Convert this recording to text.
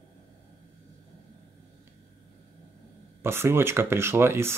Посылочка пришла из